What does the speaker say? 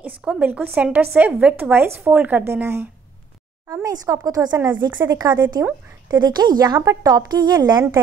इसको बिल्कुल सेंटर से width wise fold कर देना है। अब मैं इसको आपको थोड़ा सा नज़दीक से दिखा देती हूँ। तो देखिए यहाँ पर टॉप की ये लेंथ है।